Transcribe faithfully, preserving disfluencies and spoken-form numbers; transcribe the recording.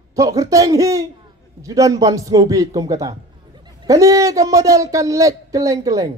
Thok kerteng hi judan ban sngobi kum kata. Kani ke model kan lek keleng-keleng.